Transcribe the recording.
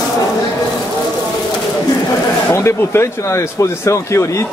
Um debutante na exposição aqui, Ori.